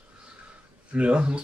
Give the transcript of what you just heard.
Ja, muss.